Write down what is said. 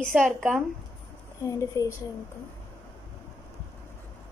Face വരക്കാം. അതിന്റെ face വരക്കാം.